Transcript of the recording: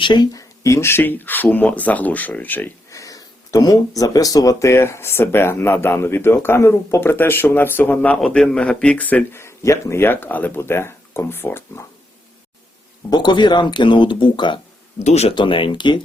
Інший шумозаглушуючий. Тому записувати себе на дану відеокамеру, попри те, що вона всього на 1 мегапіксель, як не як, але буде комфортно. Бокові рамки ноутбука дуже тоненькі.